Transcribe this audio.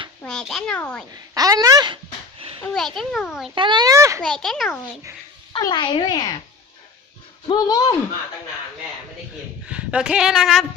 แหวจะหน่อย อะไรนะ แหวจะหน่อย อะไรนะ แหวจะหน่อย อะไรเนี่ย บูบูม มาตั้งนานแม่ไม่ได้กิน โอเคนะครับ